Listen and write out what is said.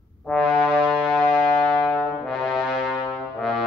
(no speech)